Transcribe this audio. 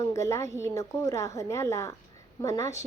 बंगलाही नको राहण्याला, मनाशी.